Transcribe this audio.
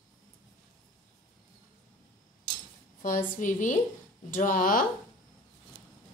First we will draw.